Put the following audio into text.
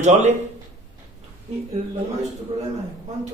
Jolly? La domanda sul problema è quanto